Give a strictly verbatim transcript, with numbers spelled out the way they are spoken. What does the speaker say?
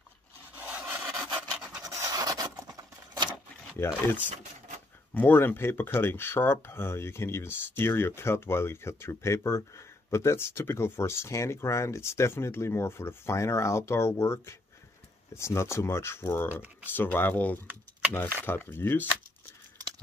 Yeah, it's more than paper cutting sharp. Uh, you can even steer your cut while you cut through paper. But that's typical for Scandi grind. It's definitely more for the finer outdoor work. It's not so much for survival knife type of use.